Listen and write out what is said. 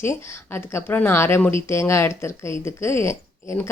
அதுக்கப்புறம் நான் அரை முடி தேங்காய் எடுத்திருக்கேன். இதுக்கு எனக்கு.